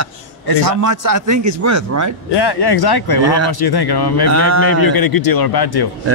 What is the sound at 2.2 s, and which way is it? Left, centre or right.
Speech, left.